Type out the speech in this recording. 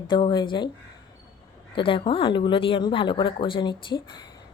হয়ে যায়। তো দেখো আলুগুলো দিয়ে আমি ভালো করে কষে নিচ্ছি।